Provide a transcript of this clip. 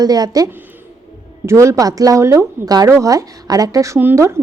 দেওয়াতে ঝোল পাতলা হলেও গাঢ় হয় আর একটা সুন্দর।